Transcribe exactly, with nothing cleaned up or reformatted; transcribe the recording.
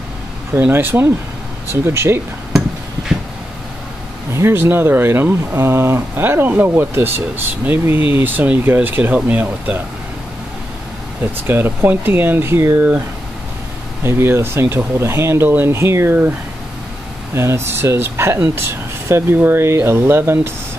Pretty nice one. It's in good shape. Here's another item. Uh, I don't know what this is. Maybe some of you guys could help me out with that. It's got a pointy end here, maybe a thing to hold a handle in here, and it says patent February eleventh,